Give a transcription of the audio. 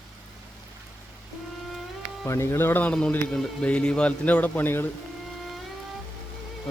പണികൾ ഇവിടെ നടന്നുകൊണ്ടിരിക്കുന്നുണ്ട്. ബെയിലി പാലത്തിന്റെ അവിടെ പണികൾ.